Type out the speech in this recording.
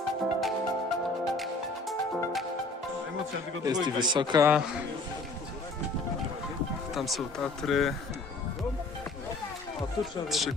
Jest i wysoka. Tam są Tatry. Trzy.